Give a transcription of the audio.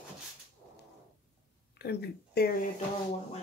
Gonna be very adorable.